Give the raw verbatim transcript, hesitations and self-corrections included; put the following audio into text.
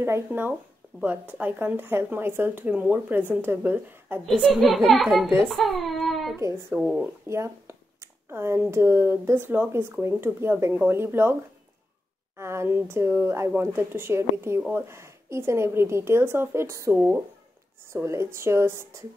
Right now, but I can't help myself to be more presentable at this moment than this. Okay, so yeah, and uh, this vlog is going to be a Bengali vlog, and uh, I wanted to share with you all each and every details of it. So so let's just.